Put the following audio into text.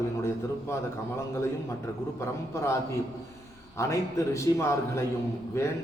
என்னுடைய திருப்பாத கமலங்களையும் மற்ற குரு பரம்பராதி அனைத்து ரிஷிமார்களையும்.